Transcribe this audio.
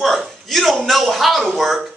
Work. You don't know how to work.